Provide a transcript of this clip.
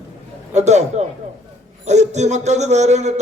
കേട്ടോ. യത്തീം മക്കളത് വേറെയാണ്.